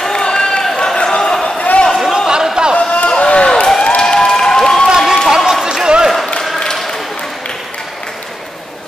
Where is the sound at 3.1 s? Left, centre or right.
Left.